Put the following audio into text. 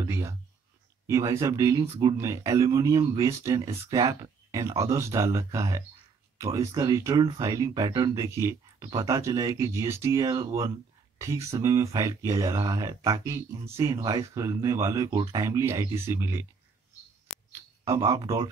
दिया। ये भाई साहब डीलिंग्स गुड में aluminium waste and scrap and others डाल रखा है। तो इसका return filing pattern देखिए तो पता चला है कि GSTR 1 ठीक समय में फाइल किया जा रहा है ताकि इनसे इनवॉइस खरीदने वाले को टाइमली ITC मिले। अब आप डॉल्फिन।